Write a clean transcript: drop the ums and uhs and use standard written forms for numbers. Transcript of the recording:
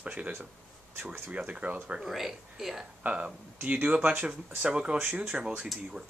Especially if there's two or three other girls working. Right. Yeah. Do you do a bunch of several girl shoots, or mostly do you work